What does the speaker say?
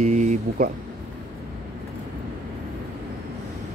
Dibuka.